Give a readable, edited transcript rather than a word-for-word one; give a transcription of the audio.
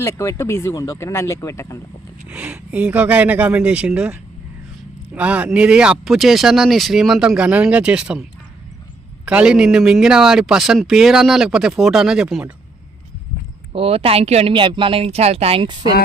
లెక్క పెట్టు, బిజీగా ఉండు, ఓకేనా? నన్ను లెక్క పెట్టకండి, ఓకే. ఇంకొక ఆయన కామెంట్ చేసిండు, నీది అప్పు చేసానా నీ శ్రీమంతం ఘనంగా చేస్తాం, కానీ నిన్ను మింగిన వాడి పర్సన్ పేరన్నా లేకపోతే ఫోటో అన్నా చెప్పమంట. ఓ thank you అండి, మీ అభిమానానికి చాలా thanks.